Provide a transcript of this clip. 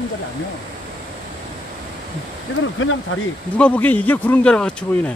구름다리 아니야. 이거는 그냥 다리. 누가 보기엔 이게 구름다리 같이 보이네.